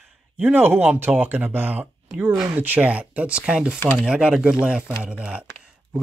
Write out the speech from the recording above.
You know who I'm talking about. You were in the chat. That's kind of funny. I got a good laugh out of that.